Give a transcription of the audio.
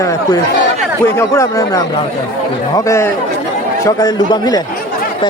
Pui hyo kura mra mra mra. Ho ke, sho ka lubam hi le. Pe.